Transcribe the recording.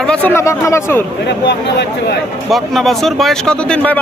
বাছুর না বকনা বাছুর? বকনা বাছুর। বয়স কতদিন ভাই?